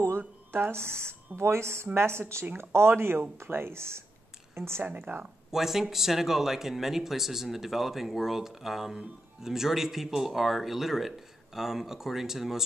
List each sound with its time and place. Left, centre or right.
0.5 s speech: right
2.4 s speech: right
4.8 s speech: right
5.5 s speech: centre